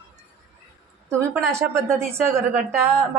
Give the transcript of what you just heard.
तुम्ही पण अशा पद्धतीचा गरगट्टा.